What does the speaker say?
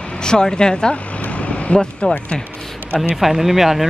Short घ्यायचा, मस्त वाटते. आणि फायनली मी आलेलो.